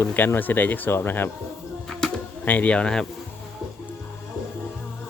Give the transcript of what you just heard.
ลุ้นกันว่าสิได้จักสอบนะครับ ให้เดียวนะครับ